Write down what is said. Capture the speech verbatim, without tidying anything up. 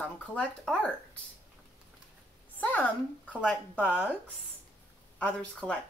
Some collect art. Some collect bugs. Others collect